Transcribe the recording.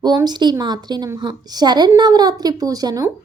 ఓం శ్రీ మాత్రే నమః. శరన్నవరాత్రి పూజను.